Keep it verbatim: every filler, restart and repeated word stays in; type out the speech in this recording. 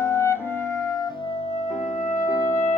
(no speech)